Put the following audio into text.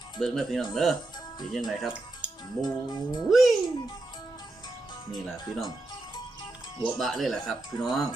เบิ่งเด้อพี่น้องเด้อ เป็นยังไงครับ บุ้ย นี่แหละพี่น้อง บัวบะเลยแหละครับ พี่น้อง